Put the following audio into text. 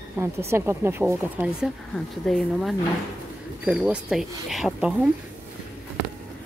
هانتو 59.99. هانتو دايرينهم هنا في الوسط يحطوهم.